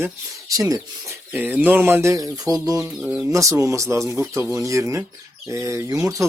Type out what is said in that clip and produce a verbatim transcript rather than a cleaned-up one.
Şimdi e, normalde folluğun e, nasıl olması lazım gurk tavuğun yerinin? E, yumurta.